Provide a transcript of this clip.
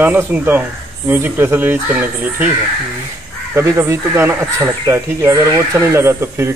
गाना सुनता हूँ music pressure release करने के लिए, ठीक है। कभी कभी तो गाना अच्छा लगता है, ठीक है। अगर वो अच्छा नहीं लगा तो फिर।